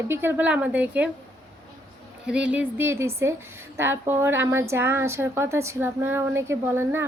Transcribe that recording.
বিকেলবেলা আমাদেরকে রিলিজ দিয়ে দিছে। তারপর আমার যা আসার কথা ছিল, আপনারা অনেকে বলেন না।